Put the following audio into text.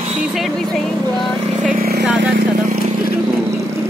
सी side भी सही हुआ, सी साइड ज़्यादा अच्छा था।